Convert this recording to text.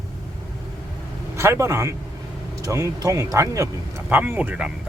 8번은 정통 단엽입니다. 반물이랍니다.